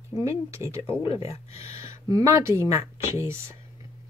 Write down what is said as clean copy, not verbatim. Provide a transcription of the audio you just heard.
Minted, all of you. Muddy matches.